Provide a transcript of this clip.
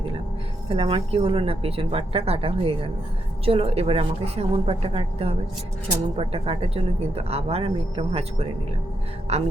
দিলাম। তাহলে আমার কি হলো না, পেছন পাটটা কাটা হয়ে গেল। চলো এবার আমাকে সামন পাটটা কাটতে হবে। সামন পাটটা কাটার জন্য কিন্তু আবার আমি একটা ভাঁজ করে নিলাম। আমি।